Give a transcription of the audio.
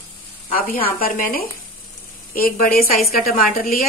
अब यहाँ पर मैंने एक बड़े साइज का टमाटर लिया।